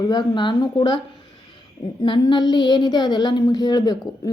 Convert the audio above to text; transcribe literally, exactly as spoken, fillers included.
ಇವಾಗ ನಾನು ಕೂಡ ನನ್ನಲ್ಲಿ ಏನಿದೆ ಅದೆಲ್ಲ ನಿಮ್ಗೆ ಹೇಳಬೇಕು.